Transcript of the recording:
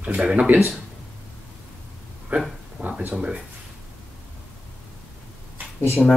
El bebé no piensa. ¿Cómo va a pensar un bebé? Y sin embargo.